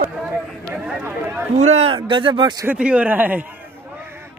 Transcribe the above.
पूरा गजब बकचोदी हो रहा है।